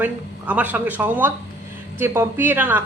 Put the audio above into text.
আমার সঙ্গে সহমত যে পম্পি এটা না।